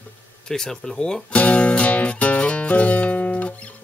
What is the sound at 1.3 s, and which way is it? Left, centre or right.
Music, left.